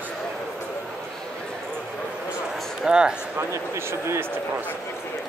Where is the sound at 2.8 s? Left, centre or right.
Centre.